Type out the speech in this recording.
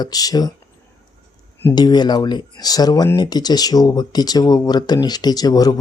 लक्ष दिवे लावले. सर्वांनी तिच्या शिवभक्तीचे व व्रतनिष्ठेचे भरभरून.